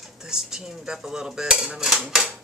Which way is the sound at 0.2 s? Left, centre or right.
Centre.